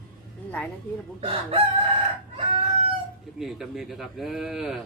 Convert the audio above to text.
มันหลายนาทีแล้วบุ๊กพี่น้องเลย คลิปนี้จำนี้นะครับเด้อ